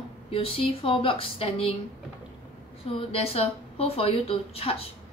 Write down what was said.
You see 4 blocks standing. So there's a hole for you to charge.